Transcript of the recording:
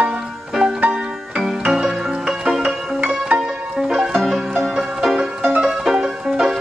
(no speech)